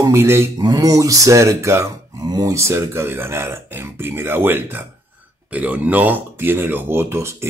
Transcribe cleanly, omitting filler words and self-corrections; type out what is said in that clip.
Milei muy cerca de ganar en primera vuelta, pero no tiene los votos.